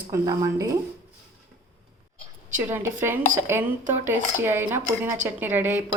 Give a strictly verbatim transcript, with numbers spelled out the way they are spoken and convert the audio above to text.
చేసుకుందామండి. చూడండి ఫ్రెండ్స్, ఎంతో టేస్టీ అయిన పుదీనా చట్నీ రెడీ అయిపోయింది.